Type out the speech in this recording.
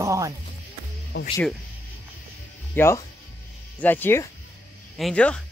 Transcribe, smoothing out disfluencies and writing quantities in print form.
Gone. Oh shoot. Yo? Is that you? Angel?